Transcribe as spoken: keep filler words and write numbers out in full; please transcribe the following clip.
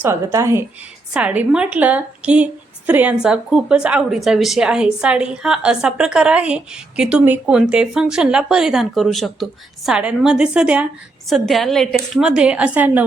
स्वागत आहे. साडी म्हटलं की स्त्रियांचा खूपच आवडीचा विषय आहे. साडी हा असा प्रकार आहे की तुम्ही कोणत्याही फंक्शनला परिधान करू शकतो. साड्यांमध्ये सध्या सध्या लेटेस्टमध्ये अशा नव.